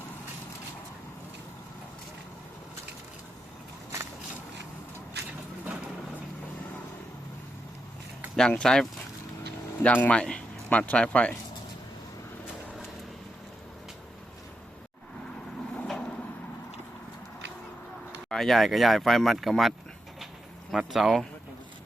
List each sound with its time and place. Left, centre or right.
3.9 s a sound: right
5.6 s vehicle: centre
8.4 s speech: centre
9.8 s speech: centre
15.9 s vehicle: centre
18.3 s speech: centre
20.7 s speech: centre